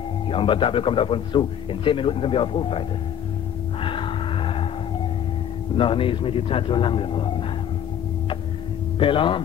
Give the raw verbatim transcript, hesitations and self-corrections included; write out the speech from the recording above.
Die Ombre Double kommt auf uns zu. In zehn Minuten sind wir auf Rufweite. Noch nie ist mir die Zeit so lang geworden. Pellan?